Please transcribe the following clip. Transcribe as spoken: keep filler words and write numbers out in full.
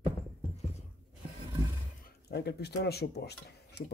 Anche il pistone al suo posto. Super.